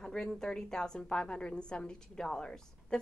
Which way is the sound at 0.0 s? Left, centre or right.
Centre.